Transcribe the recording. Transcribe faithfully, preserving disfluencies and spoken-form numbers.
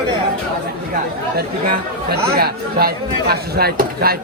ষাট টাকা, ষাট টাকা, ষাট, পাঁচশো ষাট, ষাট।